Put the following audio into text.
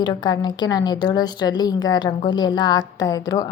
ಇರೋ ಕಾರಣಕ್ಕೆ ನಾನು ಎದ್ದೇಳೋಷ್ಟರಲ್ಲಿ ಹಿಂಗೆ ರಂಗೋಲಿ ಎಲ್ಲ ಹಾಕ್ತಾಯಿದ್ರು.